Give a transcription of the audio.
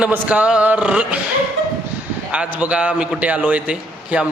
नमस्कार. आज बघा मी कुठे आलो आहे ते. हे.